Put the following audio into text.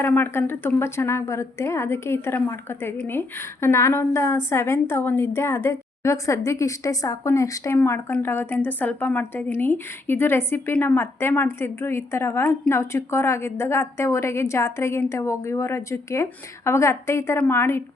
ಥರ ಮಾಡ್ಕೊಂಡ್ರೆ ತುಂಬ ಚೆನ್ನಾಗಿ ಬರುತ್ತೆ. ಅದಕ್ಕೆ ಈ ಥರ ಮಾಡ್ಕೊತಾಯಿದ್ದೀನಿ. ನಾನೊಂದು 7 ತೊಗೊಂಡಿದ್ದೆ. ಅದೇ ಇವಾಗ ಸದ್ಯಕ್ಕೆ ಇಷ್ಟೇ ಸಾಕು, ನೆಕ್ಸ್ಟ್ ಟೈಮ್ ಮಾಡ್ಕೊಂಡ್ರಾಗುತ್ತೆ ಅಂತ ಸ್ವಲ್ಪ ಮಾಡ್ತಾಯಿದ್ದೀನಿ. ಇದು ರೆಸಿಪಿ ನಮ್ಮ ಅತ್ತೆ ಮಾಡ್ತಿದ್ರು ಈ ಥರವ. ನಾವು ಚಿಕ್ಕವರಾಗಿದ್ದಾಗ ಅತ್ತೆ ಊರಿಗೆ ಜಾತ್ರೆಗೆ ಅಂತ ಹೋಗಿವೋ ರಜಕ್ಕೆ, ಅವಾಗ ಅತ್ತೆ ಈ ಥರ ಮಾಡಿ.